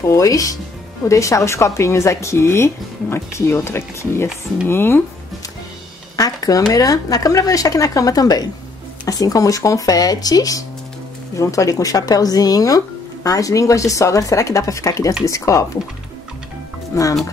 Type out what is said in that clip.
Depois, vou deixar os copinhos aqui. Um aqui, outro aqui, assim. A câmera. Na câmera eu vou deixar aqui na cama também. Assim como os confetes. Junto ali com o chapéuzinho. As línguas de sogra. Será que dá pra ficar aqui dentro desse copo? Não, não.